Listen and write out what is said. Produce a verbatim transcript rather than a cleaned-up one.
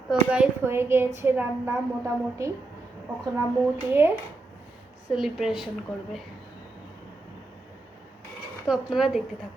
তো গাইস, হয়ে গিয়েছে রান্না মোটামুটি। এখন আম্মু উঠিয়ে সেলিব্রেশন করবে, তো আপনারা দেখতে থাকুন।